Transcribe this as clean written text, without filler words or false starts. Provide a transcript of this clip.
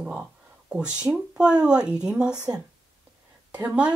が、ご心配はいりません。手前。